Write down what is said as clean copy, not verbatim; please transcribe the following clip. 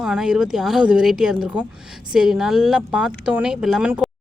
ஆனால் 26வது வெரைட்டியாக இருந்திருக்கும். சரி, நல்லா பார்த்தோன்னே இப்போ லெமன்.